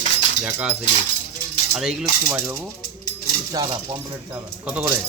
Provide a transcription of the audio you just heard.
ঝাঁকাস ইলিশ। আর এইগুলো কি মাছ বাবু? চারা, পমপ্লেট চারা। কত করে?